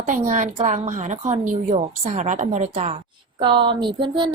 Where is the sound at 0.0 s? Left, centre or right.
Right.